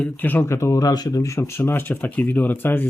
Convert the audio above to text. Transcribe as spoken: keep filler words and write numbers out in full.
Kieszonkę tą R A L siedemdziesiąt trzynaście w takiej wideorecenzji.